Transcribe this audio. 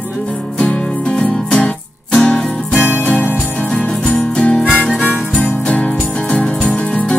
Blue.